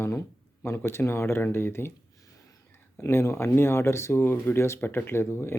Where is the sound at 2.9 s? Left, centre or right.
Left.